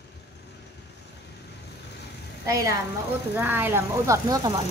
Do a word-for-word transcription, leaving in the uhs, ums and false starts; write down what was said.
Đây là mẫu thứ hai là mẫu giọt nước này mọi người.